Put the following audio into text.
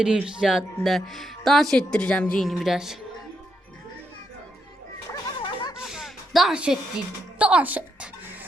Size hatta. Dans ettireceğim Cini biraz. Dans et, dans et.